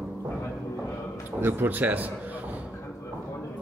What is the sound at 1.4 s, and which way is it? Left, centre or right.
Speech, right.